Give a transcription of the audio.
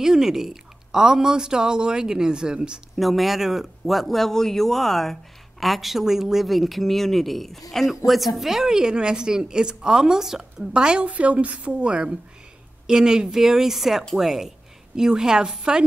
Community. Almost all organisms, no matter what level you are, actually live in communities. And what's very interesting is almost biofilms form in a very set way. You have fungi.